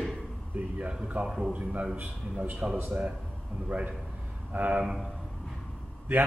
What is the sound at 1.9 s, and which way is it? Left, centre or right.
Speech, right.